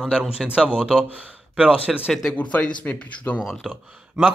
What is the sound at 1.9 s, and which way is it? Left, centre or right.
Speech, centre.